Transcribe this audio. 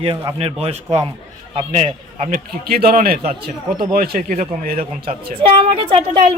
আপনার বয়স কম, আপনি আপনি কি ধরনের চাচ্ছেন, কত বয়সে কিরকম এরকম চাচ্ছেন? যে আমাকে চারটা ডাল।